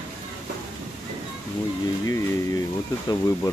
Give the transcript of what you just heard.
Ой-ой-ой-ой, вот это выбор.